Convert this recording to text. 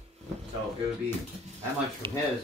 So it would be that much from his.